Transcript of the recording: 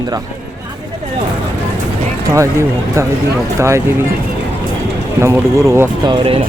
ಹೋಗ್ತಾ ಇದ್ದೀವಿ, ಹೋಗ್ತಾ ಇದ್ದೀವಿ, ಹೋಗ್ತಾ ಇದ್ದೀವಿ. ನಮ್ಮ ಹುಡುಗರು ಹೋಗ್ತಾವ್ರೆ.